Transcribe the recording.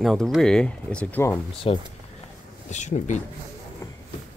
Now the rear is a drum, so there shouldn't be.